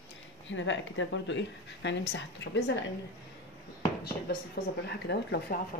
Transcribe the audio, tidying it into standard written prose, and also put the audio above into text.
هنا بقى كده برضو إيه، هنمسح الترابيزة لأن نشيل بس الفازة بالراحة كده اهوت، لو في عفره.